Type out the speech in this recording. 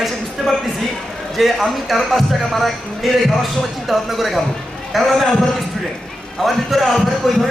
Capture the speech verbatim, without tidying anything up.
এসে বুঝতে পারতেছি যে আমি কারো পাঁচ টাকা মারা মেরে খাওয়ার সময় চিন্তা ভাবনা করে খাবো, কারণ আমি আলফারুক স্টুডেন্ট। আমার ভিতরে আলফারুক ওই ধরনের।